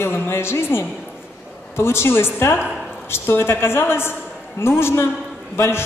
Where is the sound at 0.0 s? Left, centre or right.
Left.